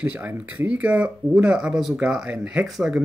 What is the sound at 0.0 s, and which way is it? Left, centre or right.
Speech, centre.